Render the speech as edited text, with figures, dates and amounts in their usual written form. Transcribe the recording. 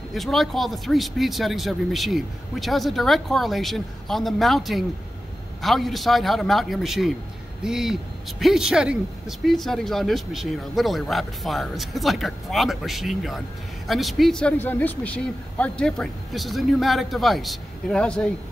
Is what I call the three speed settings of your machine, which has a direct correlation on the mounting, how you decide how to mount your machine. The speed settings on this machine are literally rapid fire. It's like a Grommet machine gun. And the speed settings on this machine are different. This is a pneumatic device. It has a